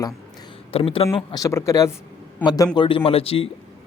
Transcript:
तर मित्रांनो, अशा प्रकारे आज मध्यम क्वालिटीच्या मालाची.